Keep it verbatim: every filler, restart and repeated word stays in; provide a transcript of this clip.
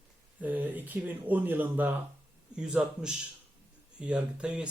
E, iki bin on yılında yüz altmış Yargıtay üyesi.